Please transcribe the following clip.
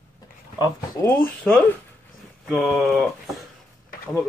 I've also got, I'm not